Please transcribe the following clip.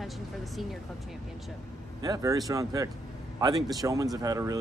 For the senior club championship. Yeah, very strong pick. I think the Showmans have had a really